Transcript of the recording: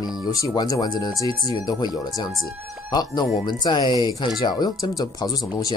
你游戏玩着玩着呢，这些资源都会有了这样子。好，那我们再看一下，哎呦，这边怎么跑出什么东西？